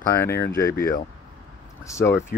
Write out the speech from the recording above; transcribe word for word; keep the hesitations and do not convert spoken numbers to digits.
Pioneer and J B L. So if you